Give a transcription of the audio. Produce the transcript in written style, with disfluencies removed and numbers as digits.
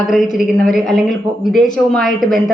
ആഗ്രഹിച്ചിരിക്കുന്നവർ, അല്ലെങ്കിൽ വിദേശവുമായിട്ട്.